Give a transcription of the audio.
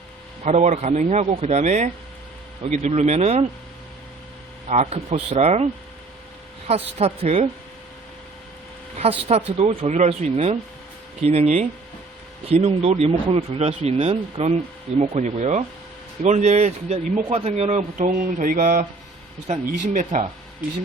바로바로 가능하고, 그 다음에 여기 누르면은 아크포스랑 핫스타트도 조절할 수 있는 기능도 리모컨으로 조절할 수 있는 그런 리모컨이고요. 이거는 이제 진짜 리모컨 같은 경우는 보통 저희가 비슷한 20m,